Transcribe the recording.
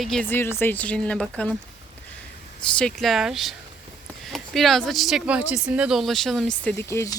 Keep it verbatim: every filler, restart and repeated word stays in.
Geziyoruz Ecrin'le bakalım. Çiçekler. Biraz da çiçek bahçesinde dolaşalım istedik Ecrin.